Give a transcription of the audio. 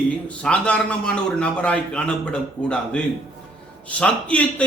சாதாரணமான ஒரு நபராய் காணப்படக்கூடாது. சத்தியத்தை.